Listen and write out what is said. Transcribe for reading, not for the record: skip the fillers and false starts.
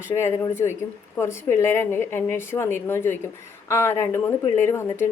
വേദനോട് ചോദിക്കും, കുറച്ച് പിള്ളേരെ അന്വേഷിച്ച് വന്നിരുന്നോ എന്ന് ചോദിക്കും. ആ 2-3 പിള്ളേർ വന്നിട്ടുണ്ട്.